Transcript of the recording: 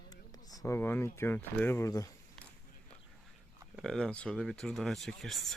Sabahın ilk görüntüleri burada. Öğleden sonra da bir tur daha çekeriz.